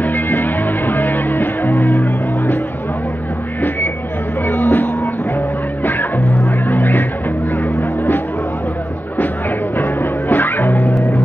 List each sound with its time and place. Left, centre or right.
0.0 s music: left
4.5 s music: left
9.8 s music: left